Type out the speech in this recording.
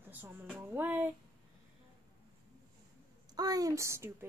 This on the wrong way. I am stupid.